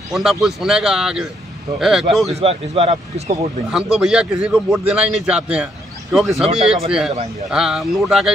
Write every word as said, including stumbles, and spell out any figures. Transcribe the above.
और ना कोई सुनेगा आगे। है, तो इस बार, क्योंकि इस बार इस बार आप किसको वोट देंगे? हम तो भैया किसी को वोट देना ही नहीं चाहते हैं, क्योंकि सभी एक से हैं। हाँ, नोटा का।